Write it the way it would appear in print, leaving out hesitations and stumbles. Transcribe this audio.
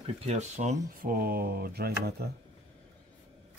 Prepare some for dry matter.